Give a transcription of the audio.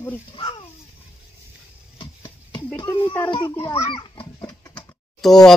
बेटे नहीं तारा दीदी आ गई। तो।